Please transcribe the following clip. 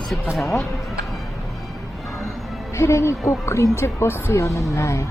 있을까요? 패랭이꽃 그림책 버스 여는 날.